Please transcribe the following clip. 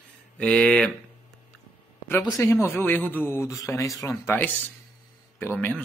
Para você remover o erro dos painéis frontais, pelo menos.